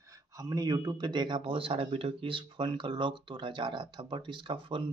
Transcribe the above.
हमने यूट्यूब पे देखा बहुत सारा वीडियो कि इस फ़ोन का लॉक तोड़ा जा रहा था, बट इसका फ़ोन।